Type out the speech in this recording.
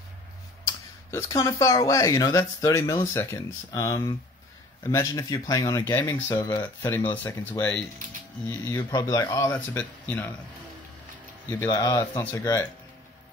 So it's kind of far away, you know, that's 30 milliseconds. Imagine if you're playing on a gaming server 30 milliseconds away, you're probably like, oh, that's a bit, you know, you'd be like, oh, it's not so great.